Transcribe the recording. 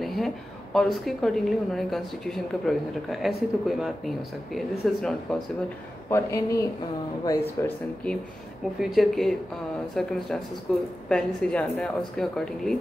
हैं और उसके अकॉर्डिंगली उन्होंने कॉन्स्टिट्यूशन का प्रोविज़न रखा। ऐसी तो कोई बात नहीं हो सकती है। This is not possible for any wise person कि वो फ्यूचर के सर्कमस्टांसेस को पहले से जान रहा है और उसके अकॉर्डिंगली।